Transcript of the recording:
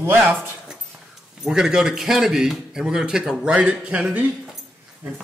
Left, we're going to go to Kennedy, and we're going to take a right at Kennedy and